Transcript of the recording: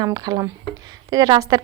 আম খেলাম। তো রাস্তার।